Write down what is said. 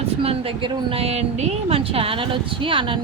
మన దగ్గర ఉన్నాయండి. మన ఛానల్ వచ్చి అనన్య.